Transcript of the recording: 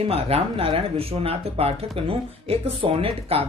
એમાં રામનારાયણ વિશ્વનાથ પાઠકનું એક સોનેટ કાવ્ય.